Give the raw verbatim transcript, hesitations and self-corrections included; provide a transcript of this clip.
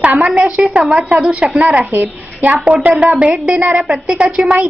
सामान्याशी संवाद साधू शकणार आहेत. या पोर्टलला भेट देणाऱ्या प्रत्येकाची माहिती.